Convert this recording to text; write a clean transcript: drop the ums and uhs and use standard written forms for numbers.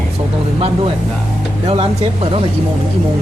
ส่งตรงถึงบ้านด้วย ได้ แล้วร้านเชฟเปิดตั้งแต่กี่โมงถึงกี่โมง?